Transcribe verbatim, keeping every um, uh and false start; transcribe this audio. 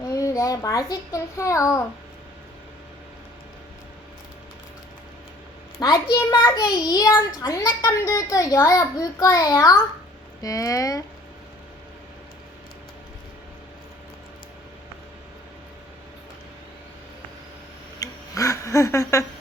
음, 네, 맛있긴 해요. 마지막에 이런 장난감들도 열어볼 거예요. 네.